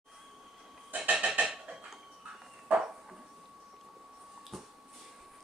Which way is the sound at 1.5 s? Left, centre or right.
Centre.